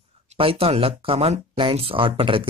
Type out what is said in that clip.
பைத்தானில் command lines add பண்ணுறதுக்கு.